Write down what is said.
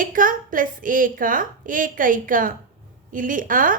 ಏಕ ಪ್ಲಸ್ ಏಕ ಏಕೈಕ. ಇಲ್ಲಿ ಅ.